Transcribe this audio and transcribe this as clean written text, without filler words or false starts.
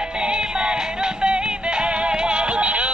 Be my little baby.